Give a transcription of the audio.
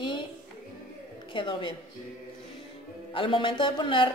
Y quedó bien. Al momento de poner